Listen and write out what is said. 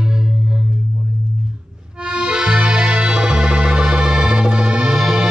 (no speech)